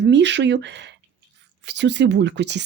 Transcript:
Вмішую в цю цибульку ці.